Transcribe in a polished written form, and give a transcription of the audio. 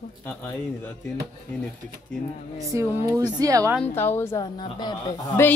Ah, ah, hii ni 13, hii ni 15. Si umuuzie 1000 na bebe. Bei.